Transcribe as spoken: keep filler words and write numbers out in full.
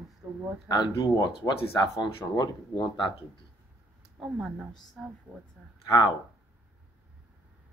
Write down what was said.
The water. And do what? What is her function? What do people want her to do? No man now serve water. How?